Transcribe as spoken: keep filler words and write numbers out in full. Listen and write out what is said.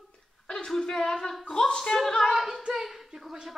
Und dann tun wir einfach Großsterne rein. Super Idee. Ja, guck mal, ich habe